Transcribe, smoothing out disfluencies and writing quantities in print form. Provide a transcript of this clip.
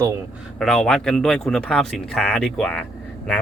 รงๆ เราวัดกันด้วยคุณภาพสินค้าดีกว่านะ